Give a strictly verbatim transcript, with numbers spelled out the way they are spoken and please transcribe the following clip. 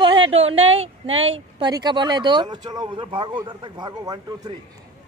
Ball है दो, नहीं नहीं, परी का बॉल है दो। चलो चलो उधर भागो, उधर तक भागो। One two three.